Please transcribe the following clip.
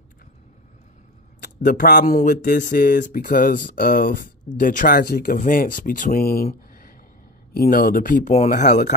The problem with this is because of the tragic events between, you know, the people on the helicopter.